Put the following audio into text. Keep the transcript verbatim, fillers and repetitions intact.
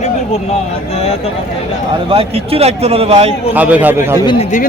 আরে ভাই, কিচ্ছু রাখতো না রে ভাই। খাবে খাবে খাবে। দিবেন।